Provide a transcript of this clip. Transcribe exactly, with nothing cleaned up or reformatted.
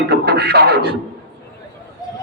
কিন্তু খুব সহজ।